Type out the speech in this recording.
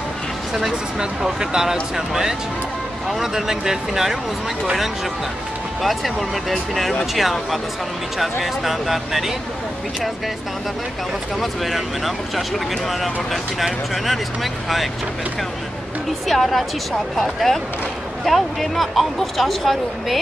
Սկսել ենք սենց մեծ փոքր տարածության մեջ, անունը դրել ենք դելֆինարիում, ուզում ենք, որ իրանք ժպտան։ Բացի այն, որ մեր դելֆինարիումը չի համապատասխանում միջազգային ստանդարտներին, միջազգային ստանդարտները կամաց-կամաց վերանում են։ Ամբողջ աշխարհը գնում է նրան, որ դելֆինարիում չունենան, իսկ մենք հայ ենք, չէ՞, պետք է ունենանք։ Հուլիսի առաջի շաբաթը, դա ուրեմն ամբողջ աշխարհով մեկ։